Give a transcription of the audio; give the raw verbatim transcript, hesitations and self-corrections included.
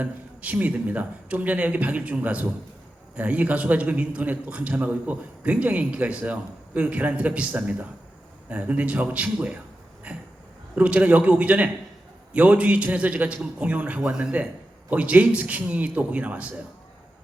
힘이 듭니다. 좀 전에 여기 박일준 가수, 예, 이 가수가 지금 인터넷 또 한참 하고 있고 굉장히 인기가 있어요. 그 개런티가 비쌉니다. 예, 근데 저하고 친구예요. 예. 그리고 제가 여기 오기 전에 여주 이천에서 제가 지금 공연을 하고 왔는데 거기 제임스 킹이 또 거기 나왔어요.